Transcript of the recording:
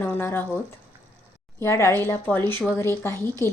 बनवणार आहोत. या डाळीला पॉलिश वगैरे काही केले.